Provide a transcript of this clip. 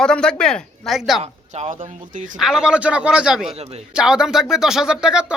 দাম থাকবে না একদম? চাওয়া দাম বলতে কিছু আলাপ আলোচনা করা যাবে। চাওয়া দাম থাকবে 10,000 টাকা।